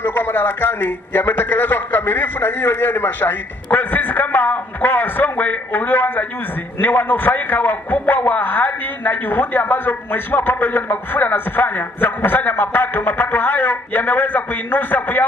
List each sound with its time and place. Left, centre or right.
0.0 s a man's voice: left